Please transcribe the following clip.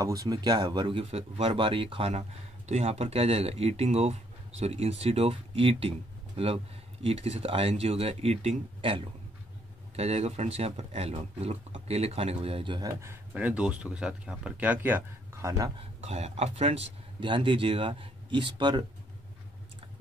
अब उसमें क्या है, वर्ब की वर्ब आ रही है खाना, तो यहाँ पर क्या जाएगा, eating of, sorry instead of eating, मतलब ईट के साथ ING हो गया, ईटिंग एलोन। क्या जाएगा फ्रेंड्स यहाँ पर, एलोन, मतलब अकेले खाने के बजाय जो है मैंने दोस्तों के साथ यहाँ पर क्या किया, खाना खाया। अब फ्रेंड्स ध्यान दीजिएगा, इस पर।